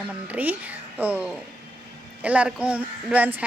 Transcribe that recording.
நன்றி. ஓ, எல்லாருக்கும் அட்வான்ஸ்.